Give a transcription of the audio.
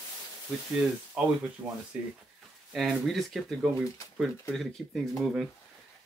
which is always what you want to see. And we just kept it going. We're going to keep things moving.